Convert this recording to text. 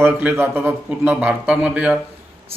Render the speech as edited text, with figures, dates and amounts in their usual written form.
ओळखले जातात. पूर्ण भारतामध्ये.